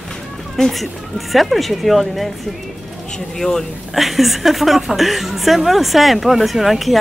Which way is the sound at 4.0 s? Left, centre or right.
Centre.